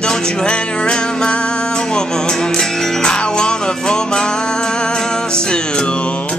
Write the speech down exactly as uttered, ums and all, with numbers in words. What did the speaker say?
Don't you hang around my woman. I want her for myself.